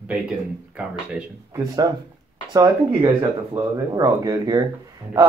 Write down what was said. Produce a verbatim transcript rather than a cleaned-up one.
Bacon conversation. Good stuff. So I think you guys got the flow of it. We're all good here.